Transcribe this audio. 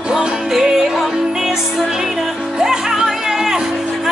One day, Selena, oh yeah.